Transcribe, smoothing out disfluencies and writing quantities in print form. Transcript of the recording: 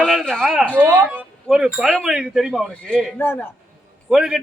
ஒரு பழமொழி தெரியுமா உனக்கு? என்னண்ணா? கொழுக்கட்டை.